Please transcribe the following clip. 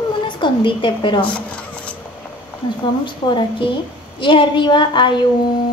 Un escondite, pero nos vamos por aquí. Y arriba hay un...